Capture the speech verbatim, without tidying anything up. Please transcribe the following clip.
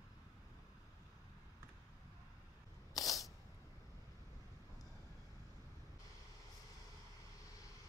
(no speech)